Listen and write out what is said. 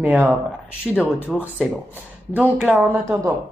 Mais voilà, je suis de retour, c'est bon. Donc là, en attendant,